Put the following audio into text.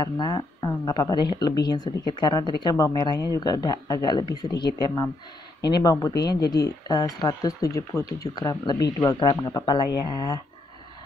Karena nggak apa-apa deh lebihin sedikit, karena tadi kan bawang merahnya juga udah agak lebih sedikit ya Mam. Ini bawang putihnya jadi 177 gram, lebih 2 gram, nggak apa-apa lah ya.